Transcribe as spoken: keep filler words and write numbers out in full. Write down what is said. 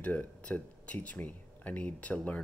To, to teach me. I need to learn.